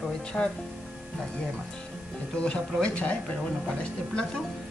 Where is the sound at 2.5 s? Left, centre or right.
Left.